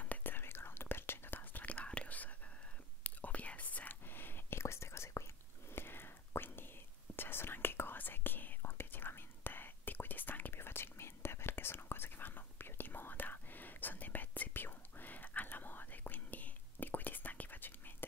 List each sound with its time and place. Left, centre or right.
0.0 s whispering: left